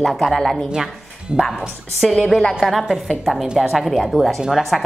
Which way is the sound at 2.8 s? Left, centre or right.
Centre.